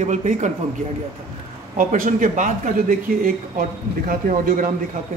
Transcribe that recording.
Level पे ही confirm किया गया था। ऑपरेशन के बाद का जो देखिए एक और दिखाते हैं, ऑडियोग्राम दिखाते हैं।